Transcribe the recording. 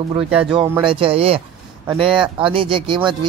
રૂબરૂ ત્યાં જોવા મળે છે એ. અને આની જે કિંમત.